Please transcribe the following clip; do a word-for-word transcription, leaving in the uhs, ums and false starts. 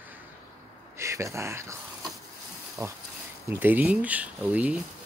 Espetáculo. Ó, inteirinhos ali.